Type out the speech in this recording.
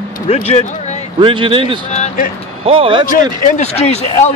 Rigid Industries. Oh, that's Rigid Industries.